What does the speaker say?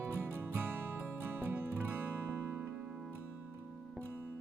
(no speech)